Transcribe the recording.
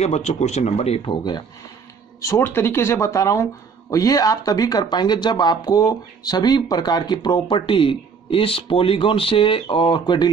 बच्चों question number 8 हो गया। शॉर्ट तरीके से बता रहा हूँ और ये आप तभी कर पाएंगे जब आपको सभी प्रकार की प्रॉपर्टी इस पॉलीगॉन से और।